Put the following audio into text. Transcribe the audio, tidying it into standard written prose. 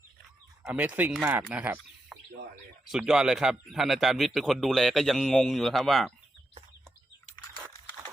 Amazing มากนะครับ สุดยอดเลยครับ ท่านอาจารย์วิทย์เป็นคนดูแลก็ยังงงอยู่นะครับว่า